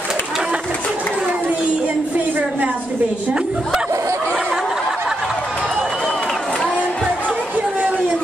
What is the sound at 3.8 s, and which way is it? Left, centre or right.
Snicker, right.